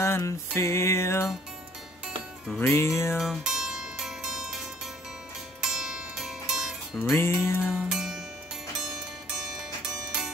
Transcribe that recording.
Feel real, real.